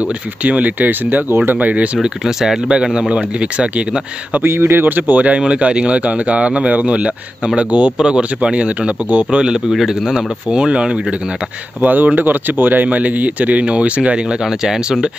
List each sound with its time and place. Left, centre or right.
0.4 s speech: right
2.0 s speech: centre
2.7 s speech: centre
4.4 s speech: right
5.5 s speech: right
9.8 s speech: centre
11.8 s speech: right
14.4 s speech: centre